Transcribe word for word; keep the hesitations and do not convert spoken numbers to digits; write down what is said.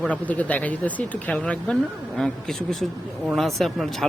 আপনাদেরকে দেখা দিতেছি, একটু খেয়াল রাখবেন। কিছু কিছু ওড়না আছে আপনার ঝাল।